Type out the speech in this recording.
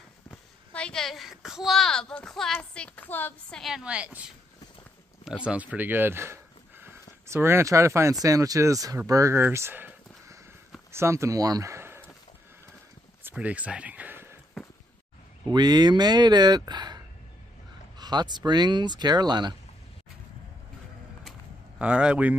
Like a club, a classic club sandwich. That sounds pretty good. So we're gonna try to find sandwiches or burgers, something warm. It's pretty exciting. We made it. Hot Springs, Carolina. All right, we